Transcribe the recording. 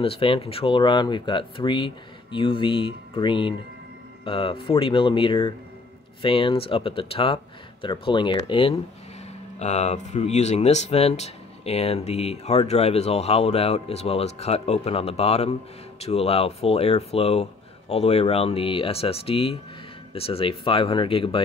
This fan controller on, we've got three UVGreen 40 millimeter fans up at the top that are pulling air in through using this vent, and the hard drive is all hollowed out as well as cut open on the bottom to allow full airflow all the way around the SSD. This is a 500 GB